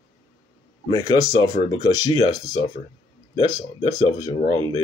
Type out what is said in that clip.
Make us suffer because she has to suffer. That's selfish and wrong there.